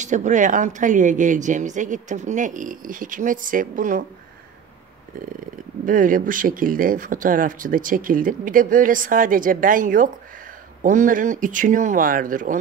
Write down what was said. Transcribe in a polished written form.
İşte buraya Antalya'ya geleceğimize gittim. Ne hikmetse bunu böyle bu şekilde fotoğrafçıda çekildim. Bir de böyle sadece ben yok. Onların üçünün vardır.